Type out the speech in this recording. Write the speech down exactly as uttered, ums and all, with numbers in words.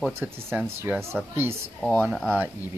For thirty cents U S a piece on uh, eBay.